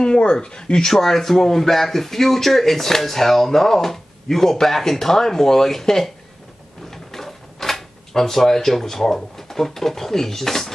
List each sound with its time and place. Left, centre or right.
0.0 s speech: left
0.9 s speech: centre
6.9 s drawer open or close: centre